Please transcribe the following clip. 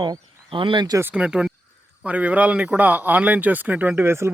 Online చేసుకునేటువంటి మరి వివరాలని కూడా ఆన్లైన్ చేసుకునేటువంటి వెసులుబాటు.